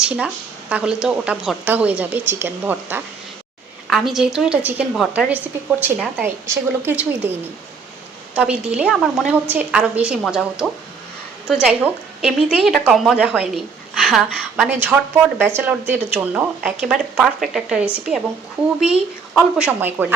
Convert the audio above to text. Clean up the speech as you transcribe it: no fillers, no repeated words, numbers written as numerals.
না, তাহলে তো ওটা ভর্তা হয়ে যাবে, চিকেন ভর্তা। আমি যেহেতু এটা চিকেন ভর্তার রেসিপি করছি না, তাই সেগুলো কিছুই দিইনি। তবে দিলে আমার মনে হচ্ছে আরও বেশি মজা হতো। তো যাই হোক, এমনিতেই এটা কম মজা হয়নি। মানে ঝটপট ব্যাচেলরদের জন্য একেবারে পারফেক্ট একটা রেসিপি এবং খুবই অল্প সময় করে।